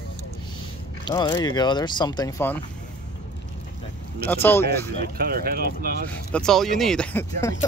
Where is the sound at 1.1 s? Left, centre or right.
Centre.